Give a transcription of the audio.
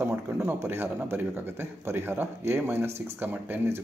ಮಾಡ್ಕೊಂಡು ನಾವು ಪರಿಹಾರನ ಬರೀಬೇಕಾಗುತ್ತೆ. ಪರಿಹಾರ a minus 6, 10 is.